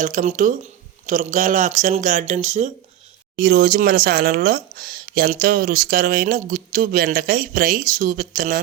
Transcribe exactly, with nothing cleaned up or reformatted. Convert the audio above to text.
Welcome to Durga locks and gardens. ఈరోజు మన ఛానల్లో ఎంతో రుచికరమైన గుత్తు బెండకాయ ఫ్రై చూపిస్తున్నాను.